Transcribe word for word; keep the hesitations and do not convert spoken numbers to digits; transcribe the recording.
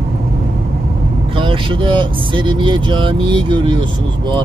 Karşıda Selimiye Camii'yi görüyorsunuz bu arada.